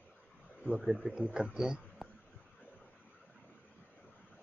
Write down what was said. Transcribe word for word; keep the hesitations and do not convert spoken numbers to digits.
Locate पे click करते हैं।